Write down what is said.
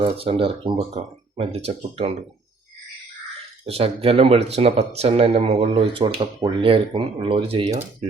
വെച്ചാണ്ട് ഇറക്കും വെക്കാം. മല്ലിച്ചപ്പിട്ടുണ്ട്. ശകലം വെളിച്ചെണ്ണ, പച്ചെണ്ണ അതിന്റെ മുകളിൽ ഒഴിച്ചു കൊടുത്താൽ പൊള്ളിയായിരിക്കും. ഉള്ളവർ ചെയ്യുക.